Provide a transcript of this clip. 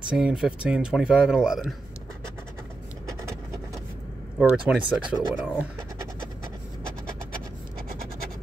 15, 25, and 11. Over 26 for the win all.